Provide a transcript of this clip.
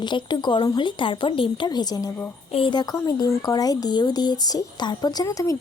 তেলটা একটু গরম হলে তারপর ডিমটা ভেজে নেব। এই দেখো আমি ডিম কড়াই দিয়েও দিয়েছি। তারপর যেন তুমি।